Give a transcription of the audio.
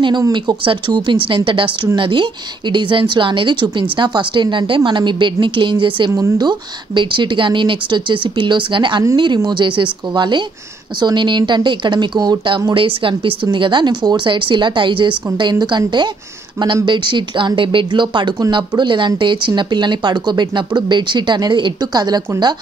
నేను మీకు ఒకసారి చూపించిన ఎంత డస్ట్ ఉన్నది ఈ డిజైన్స్లో అనేది చూపించిన. ఫస్ట్ ఏంటంటే మనం ఈ బెడ్ని క్లీన్ చేసే ముందు బెడ్షీట్ కానీ నెక్స్ట్ వచ్చేసి పిల్లోస్ కానీ అన్నీ రిమూవ్ చేసేసుకోవాలి. సో నేను ఏంటంటే ఇక్కడ మీకు ముడేసి కనిపిస్తుంది కదా, నేను 4 సైడ్స్ ఇలా టై చేసుకుంటా. ఎందుకంటే మనం బెడ్షీట్ అంటే బెడ్లో పడుకున్నప్పుడు లేదంటే చిన్నపిల్లల్ని పడుకోబెట్టినప్పుడు బెడ్షీట్ అనేది ఎట్టు కదలకుండా.